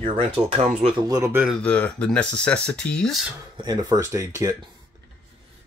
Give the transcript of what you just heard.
Your rental comes with a little bit of the necessities and a first aid kit.